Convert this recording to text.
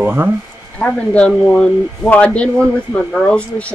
Huh? I haven't done one. Well, I did one with my girls recently.